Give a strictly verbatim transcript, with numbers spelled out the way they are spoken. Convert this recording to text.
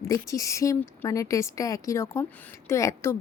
দেখছি সেম, মানে টেস্টটা একই রকম। তো এত।